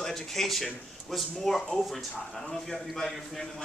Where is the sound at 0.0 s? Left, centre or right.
Centre.